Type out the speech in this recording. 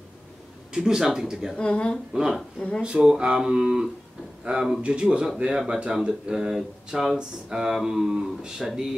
To do something together. Unaona? So Joji was not there, but Charles, Shadi.